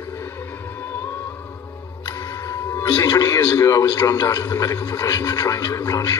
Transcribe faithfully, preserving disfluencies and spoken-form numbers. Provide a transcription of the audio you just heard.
You see, twenty years ago, I was drummed out of the medical profession for trying to implant.